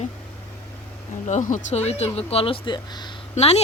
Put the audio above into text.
হলো ছবি তুলবে কলস দিয়ে। নানি।